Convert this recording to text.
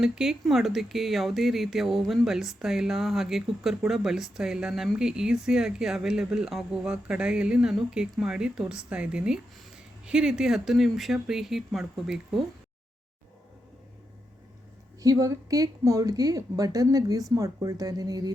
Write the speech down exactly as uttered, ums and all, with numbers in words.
ನಾನು ಕೇಕ್ ಮಾಡೋದಕ್ಕೆ ಯಾವುದೇ ರೀತಿಯ ಓವನ್ ಬಳಸ್ತಾ ಇಲ್ಲ, ಹಾಗೆ ಕುಕ್ಕರ್ ಕೂಡ ಬಳಸ್ತಾ ಇಲ್ಲ. ನಮಗೆ ಈಸಿಯಾಗಿ ಅವೈಲೇಬಲ್ ಆಗುವ ಕಡಾಯಲ್ಲಿ ನಾನು ಕೇಕ್ ಮಾಡಿ ತೋರಿಸ್ತಾ ಇದ್ದೀನಿ. ಈ ರೀತಿ ಹತ್ತು ನಿಮಿಷ ಪ್ರೀ ಹೀಟ್ ಮಾಡ್ಕೋಬೇಕು. ಇವಾಗ ಕೇಕ್ ಮೌಲ್ಡ್ಗೆ ಬಟರ್ನ ಗ್ರೀಸ್ ಮಾಡ್ಕೊಳ್ತಾ ಇದ್ದೀನಿ ಈ ರೀತಿ.